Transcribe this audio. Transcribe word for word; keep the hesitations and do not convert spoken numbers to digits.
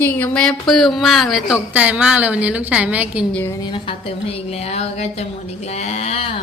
จริงแม่ปลื้มมากเลยตกใจมากเลยวันนี้ลูกชายแม่กินเยอะนี่นะคะ เติมให้อีกแล้วก็จะหมดอีกแล้ว